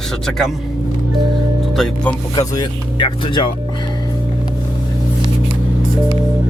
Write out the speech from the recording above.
Jeszcze czekam. Tutaj wam pokazuję, jak to działa.